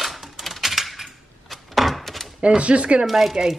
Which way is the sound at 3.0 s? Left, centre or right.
Centre.